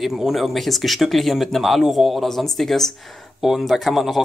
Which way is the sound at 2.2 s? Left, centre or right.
Centre.